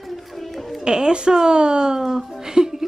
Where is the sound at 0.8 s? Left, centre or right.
Centre.